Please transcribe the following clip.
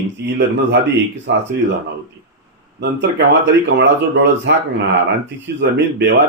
ती लग्न झाली की सासरी जाणार होती. नंतर केव्हा तरी कमळाचं डोळं झाकणार आणि तिची जमीन बेवार.